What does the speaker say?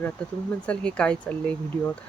आता तुम्ही म्हणसाल हे काय चाललं आहे व्हिडिओत.